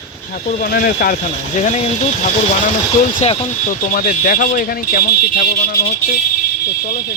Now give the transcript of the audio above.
ঠাকুর বানানোর কারখানা, যেখানে কিন্তু ঠাকুর বানানো চলছে এখন। তো তোমাদের দেখাবো এখানে কেমন কি ঠাকুর বানানো হচ্ছে। তো চলো।